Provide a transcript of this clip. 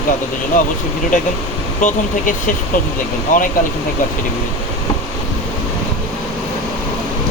আপনাদের জন্য অবশ্যই ভিডিওটা একদম প্রথম থেকে শেষ পর্যন্ত দেখবেন, অনেক কালেকশন থাকবে আজকের এই ভিডিওতে।